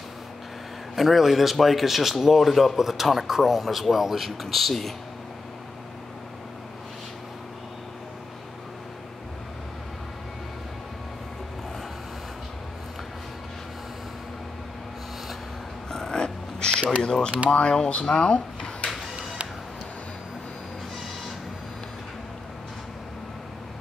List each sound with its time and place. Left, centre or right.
0.9 s speech: centre
15.9 s a sound: centre
16.2 s cat: left
17.5 s speech: left
18.0 s speech: left
18.3 s a sound: left